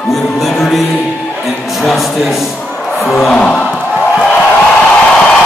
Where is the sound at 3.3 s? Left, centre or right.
Centre.